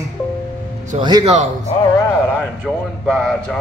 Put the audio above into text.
So here goes. All right, I am joined by John.